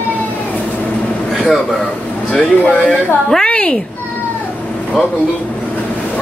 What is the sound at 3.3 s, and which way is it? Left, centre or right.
Speech, centre.